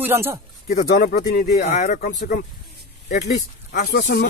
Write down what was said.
कुहिरहन्छ। कि त जनप्रतिनिधि आएर कमसेकम एटलिस्ट आश्वासन।